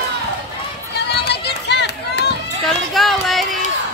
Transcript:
Go to the goal, ladies.